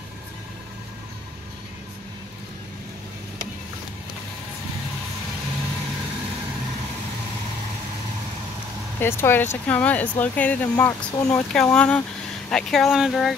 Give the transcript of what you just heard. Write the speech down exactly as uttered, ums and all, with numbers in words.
This Toyota Tacoma is located in Mocksville, North Carolina at Carolina Direct.